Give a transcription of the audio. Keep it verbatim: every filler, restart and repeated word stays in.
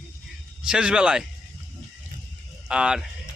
শেষ বেলায়। আর।